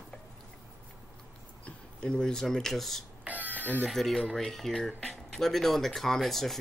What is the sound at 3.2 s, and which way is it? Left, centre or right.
Cough, right.